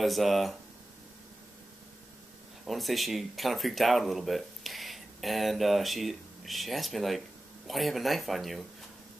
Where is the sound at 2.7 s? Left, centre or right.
Centre.